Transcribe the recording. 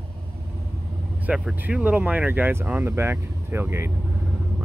Except for two little minor guys on the back tailgate.